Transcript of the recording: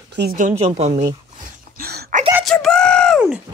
Please don't jump on me. I got your bone!